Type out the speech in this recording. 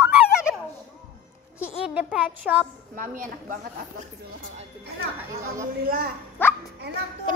My God. He eat the pet shop. Mami enak banget, astagfirullahaladzim. Enak, alhamdulillah. What? Enak tuh.